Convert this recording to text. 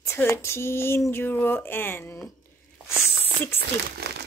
13 euro and 60.